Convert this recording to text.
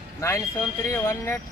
97318.